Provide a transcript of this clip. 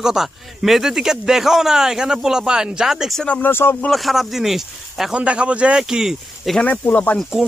কথা মেয়েদের দিকে দেখাও না, এখানে পোলাপান যা দেখছেন আপনারা সবগুলো খারাপ জিনিস। এখন দেখাবো যে কি এখানে পোলাপান।